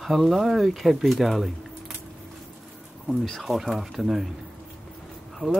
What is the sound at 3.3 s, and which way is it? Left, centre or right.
Speech, centre.